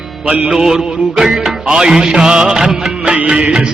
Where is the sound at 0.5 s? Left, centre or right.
Centre.